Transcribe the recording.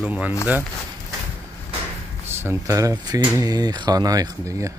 منده سن طرف خانه خو دیگه.